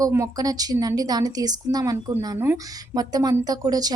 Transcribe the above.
మొక్క నచ్చిందండి, దాన్ని తీసుకుందాం అనుకున్నాను. మొత్తం అంతా కూడా.